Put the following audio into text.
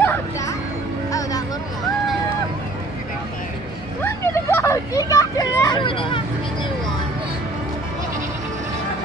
Oh, that little one. Look at the goat! You got your They have to be new ones.